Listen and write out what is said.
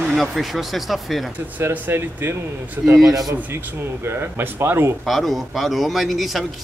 Não, fechou sexta-feira. Você era CLT, você trabalhava fixo num lugar, mas parou. Parou, parou, mas ninguém sabe o que